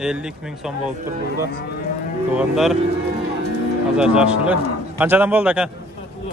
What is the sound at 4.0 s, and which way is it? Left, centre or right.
Speech, centre.